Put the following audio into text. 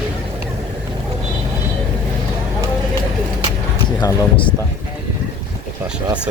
কি হাল অবস্থা, এপাশে আছে।